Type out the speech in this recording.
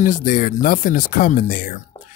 Is there, nothing is coming there.